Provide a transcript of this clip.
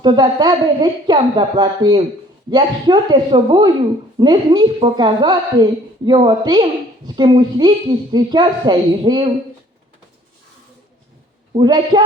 То за тебе життям заплатив. Якщо ти собою не зміг показати його тим, з ким у світі зустрічався і жив. Уже час.